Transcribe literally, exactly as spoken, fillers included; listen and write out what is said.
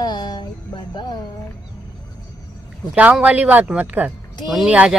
Bye bye. जाऊं वाली बात मत कर, वरना आ जा।